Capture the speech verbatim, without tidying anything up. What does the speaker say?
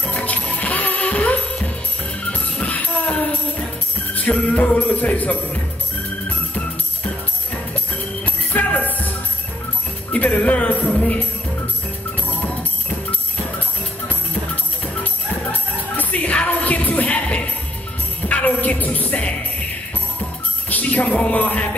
Let me tell you something. Fellas, you better learn from me. You see, I don't get too happy. I don't get too sad. She come home all happy.